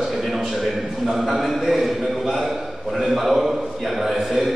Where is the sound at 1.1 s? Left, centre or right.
Centre.